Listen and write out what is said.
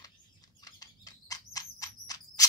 (no speech)